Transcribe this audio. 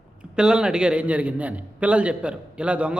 పిల్లల్ని అడిగారు ఏం జరిగింది అని. పిల్లలు చెప్పారు, ఇలా దొంగ.